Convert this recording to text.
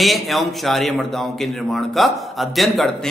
एवं क्षारीय मृदाओं के निर्माण का अध्ययन करते हैं।